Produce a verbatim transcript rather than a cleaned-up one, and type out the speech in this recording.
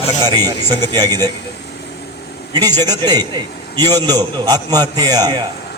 ಆಘಾತಕಾರಿ ಸಂಗತಿಯಾಗಿದೆ. ಇಡೀ ಜಗತ್ತೇ ಈ ಒಂದು ಆತ್ಮಹತ್ಯೆಯ.